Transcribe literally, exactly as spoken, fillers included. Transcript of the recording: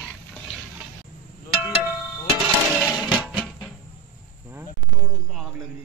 और उसमें आग लग रही।